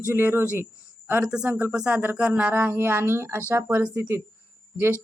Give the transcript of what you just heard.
जुलै रोजी अर्थसंकल्प सादर करणार आहे आणि अशा परिस्थितीत ज्येष्ठ.